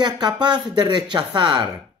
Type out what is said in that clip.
Capaz de rechazar